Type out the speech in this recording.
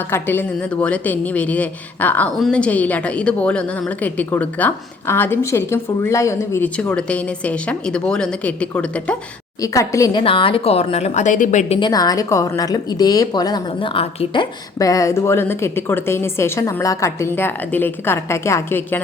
കട്ടിലിൽ നിന്ന് ഇതുപോലെ തെന്നി വരികയോ ഒന്നും ചെയ്യില്ല കേട്ടോ. ഇതുപോലെ ഒന്ന് നമ്മൾ കെട്ടിക്കൊടുക്കുക. ആദ്യം ശരിക്കും ഫുള്ളായി ഒന്ന് വിരിച്ചു കൊടുത്തതിന് ശേഷം ഇതുപോലെ ഒന്ന് കെട്ടിക്കൊടുത്തിട്ട് ഈ കട്ടിലിന്റെ 4 കോർണറിലും, അതായത് ഈ ബെഡിന്റെ 4 കോർണറിലും ഇതേപോലെ നമ്മളൊന്ന് ആക്കിയിട്ട് ഇതുപോലെ ഒന്ന് കെട്ടിക്കൊടുത്തതിന് ശേഷം നമ്മൾ ആ കട്ടിലിന്റെ ഇതിലേക്ക് കറക്റ്റാക്കി ആക്കി വെക്കുകയാണ്.